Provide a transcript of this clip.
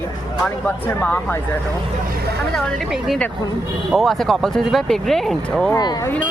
অনেক বছর মা হয় যেন। আমি তো অলরেডি প্রেগনেন্ট এখন। ও আচ্ছা, কপাল দিদি ভাই প্রেগনেন্ট? ও। হ্যাঁ, ওই জন্য।